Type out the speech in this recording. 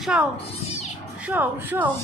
Show, show, show.